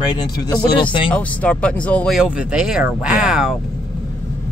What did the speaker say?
Right in through this little thing. Oh, start button's all the way over there. Wow. Yeah.